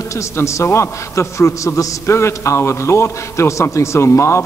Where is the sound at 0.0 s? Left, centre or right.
Left.